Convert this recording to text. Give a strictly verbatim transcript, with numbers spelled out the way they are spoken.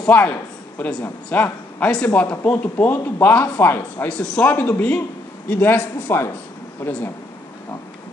Files, por exemplo, certo? Aí você bota ponto, ponto, barra files. Aí você sobe do bin e desce para o files, por exemplo. Tá?